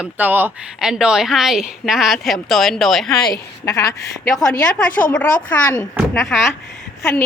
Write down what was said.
มจอ Android ให้นะคะ แถมจอ Android ให้นะคะ เดี๋ยวขออนุญาตพาชมรอบคันนะคะคันนี้